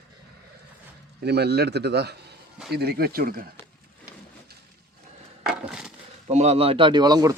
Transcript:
ഇനി മെല്ലെ എടുത്തിട്ട് ഇതാ ഇതിലേക്ക് വെച്ച് കൊടുക്കുക. അപ്പം നമ്മൾ നന്നായിട്ട് അടിവളം കൊടുത്തു.